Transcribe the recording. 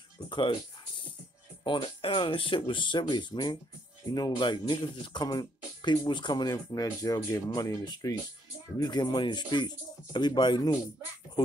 Because on the L, this shit was serious, man. You know, like, niggas was coming, people was coming in from that jail getting money in the streets. If you was getting money in the streets, everybody knew who.